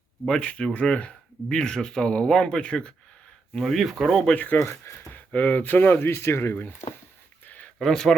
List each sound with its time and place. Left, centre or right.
0.3 s speech: centre
3.5 s speech: centre
4.4 s speech: left
4.6 s speech: left
5.1 s speech: left
6.6 s speech: left
7.4 s a sound: left
7.8 s speech: centre